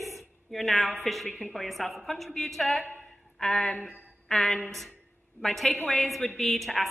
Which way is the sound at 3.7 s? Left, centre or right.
Left.